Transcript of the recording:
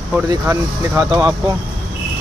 और दिखाता हूँ आपको।